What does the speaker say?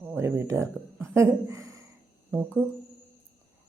ഓരോ വീട്ടുകാർക്കും. നോക്കൂ.